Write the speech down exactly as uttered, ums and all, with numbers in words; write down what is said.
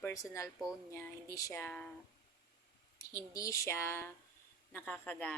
Personal phone niya, hindi siya hindi siya nakakagamit.